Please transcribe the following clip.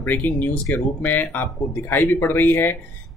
Breaking news के रूप में आपको दिखाई भी पड़ रही है।